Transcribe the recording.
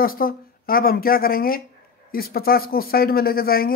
दोस्तों अब हम क्या करेंगे, इस 50 को उस साइड में लेके जाएंगे।